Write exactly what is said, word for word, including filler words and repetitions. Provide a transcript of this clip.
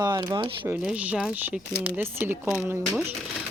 Var. Şöyle jel şeklinde silikonluymuş.